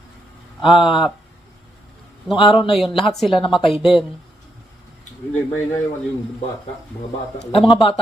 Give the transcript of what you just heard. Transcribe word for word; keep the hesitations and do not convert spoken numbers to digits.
Ah, nung araw na yun, lahat sila namatay din. Hindi, may naiwan yung bata, mga bata lang. Ay, mga bata.